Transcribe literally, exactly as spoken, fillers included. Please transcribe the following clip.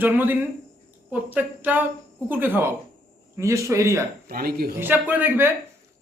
জন্মদিন প্রত্যেকটা কুকুরকে খাওয়াও নিজস্ব এরিয়ার। প্রাণীকে খাওয়াও। হিসাব করে দেখবে।